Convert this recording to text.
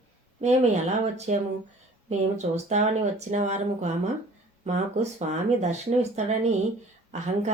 మేము ఎలా వచ్చాము? మేము చూస్తామని వచ్చిన వారము కామా? మాకు స్వామి దర్శనమిస్తాడని అహంకారం.